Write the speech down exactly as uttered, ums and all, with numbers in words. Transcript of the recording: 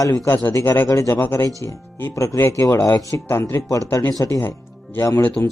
विकास अधिकाऱ्याकडे जमा करायची आहे. ही प्रक्रिया केवळ आवश्यक तांत्रिक पडताळणीसाठी आहे, ज्यामुळे तुमचा.